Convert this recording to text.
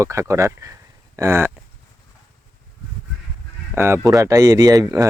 রক্ষা করার। পুরাটাই এরিয়ায়।